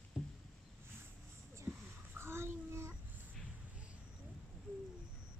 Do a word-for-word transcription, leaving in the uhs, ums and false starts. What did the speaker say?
じゃあ、変わり目。